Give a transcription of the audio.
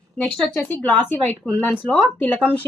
Next వచ్చేసి glossy white కుందన్స్లో తిలకం.